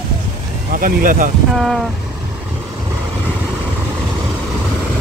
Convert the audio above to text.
वहाँ का नीला था। हाँ।